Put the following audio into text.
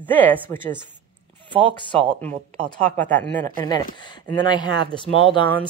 This, which is Falksalt, and I'll talk about that in a minute. And then I have this Maldon